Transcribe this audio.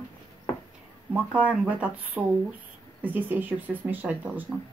Макаем в этот соус. Здесь я еще все смешать должна.